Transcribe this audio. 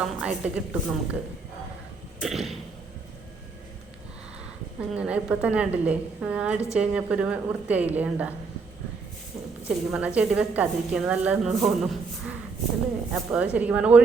ആയിട്ട് കിട്ടും നമുക്ക്. അങ്ങനെ ഇപ്പം തന്നെ കണ്ടില്ലേ, അടിച്ചു കഴിഞ്ഞപ്പോൾ ഒരു വൃത്തിയായില്ലേ കണ്ടാ. ശരിക്കും പറഞ്ഞാൽ ചെടി വെക്കാതിരിക്കുകയാണ് നല്ലതെന്ന് തോന്നും അല്ലേ. അപ്പോൾ ശരിക്കും പറഞ്ഞാൽ.